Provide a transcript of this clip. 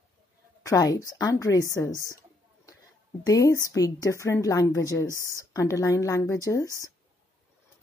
Tribes and races. They speak different languages. Underline languages.